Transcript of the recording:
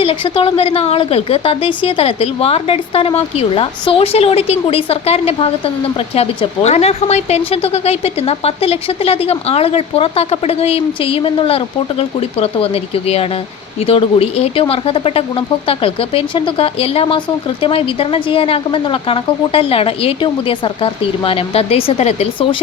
ലക്ഷത്തോളം വരുന്ന ആളുകൾക്ക് തദ്ദേശീയ തലത്തിൽ വാർഡ് അടിസ്ഥാനമാക്കിയുള്ള സോഷ്യൽ ഓഡിറ്റിംഗ് കൂടി സർക്കാരിന്റെ ഭാഗത്തു നിന്നും പ്രഖ്യാപിച്ചപ്പോൾ അനർഹമായി പെൻഷൻ തുക കൈപ്പറ്റുന്ന 10 ലക്ഷത്തിലധികം ആളുകൾ പുറത്താക്കപ്പെടുകയും ചെയ്യുമെന്നുള്ള റിപ്പോർട്ടുകൾ കൂടി പുറത്തു വന്നിരിക്കുകയാണ്. ഇതോടുകൂടി ഏറ്റവും അർഹതപ്പെട്ട ഗുണഭോക്താക്കൾക്ക് പെൻഷൻ തുക എല്ലാ മാസവും കൃത്യമായി വിതരണം ചെയ്യാനാകുമെന്നുള്ള കണക്കുകൂട്ടലിലാണ് ഏറ്റവും പുതിയ സർക്കാർ തീരുമാനം. തദ്ദേശ തലത്തിൽ സോഷ്യൽ